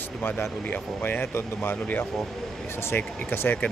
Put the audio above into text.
Dumadaan uli ako. Kaya ito, dumaan uli ako. Ika-second.